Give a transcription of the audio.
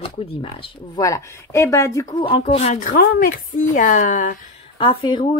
Beaucoup d'images. Voilà. Et ben du coup, encore un grand merci à Ferou.